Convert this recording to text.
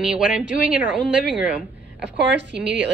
Me what I'm doing in our own living room. Of course, he immediately